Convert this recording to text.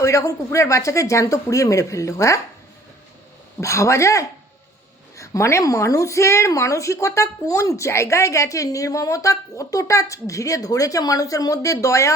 ওই রকম কুকুরের বাচ্চাকে জ্যান্ত পুড়িয়ে মেরে ফেললো। হ্যাঁ, ভাবা যায়? মানে মানুষের মানসিকতা কোন জায়গায় গেছে, নির্মমতা কতটা ঘিরে ধরেছে মানুষের মধ্যে, দয়া।